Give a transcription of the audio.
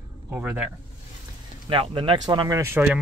over there. Now, the next one I'm going to show you, I'm